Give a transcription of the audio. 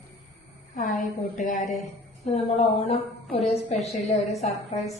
Hi കൂട്ടുകാരെ, നമ്മൾ ഓണം ഒരു സ്പെഷ്യൽ ഒരു സർപ്രൈസ്.